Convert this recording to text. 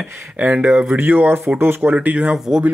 And video और photos quality जो है वो बिल्कुल।